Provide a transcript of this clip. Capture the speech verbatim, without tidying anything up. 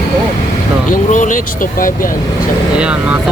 Ito. Yung Rolex, two five yan. Ayan, mga